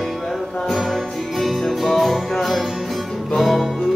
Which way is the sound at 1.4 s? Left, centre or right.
Centre.